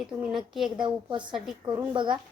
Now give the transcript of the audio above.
तुम्ही नक्की एकदा उपवासासाठी करून बघा.